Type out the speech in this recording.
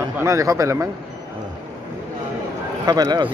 น่าจะเข้าไปแล้วมั้ง เข้าไปแล้วเหรอ?